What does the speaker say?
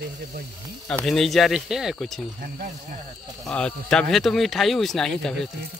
अभी नहीं जा रही है कुछ नहीं। तभे तो मिठाई उसना ही तभे तो।